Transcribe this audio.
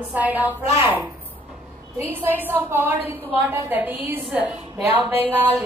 Side of land. Three sides are covered with water, that is Bay of Bengal,